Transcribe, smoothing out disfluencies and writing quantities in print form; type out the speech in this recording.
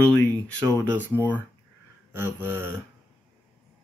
Really showed us more of.